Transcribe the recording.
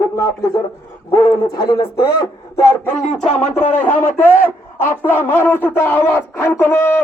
आपली जर बोलवणी झाली नसते तर दिल्लीच्या मंत्रालयामध्ये आपला माणूस होता आवाज खानकोलो.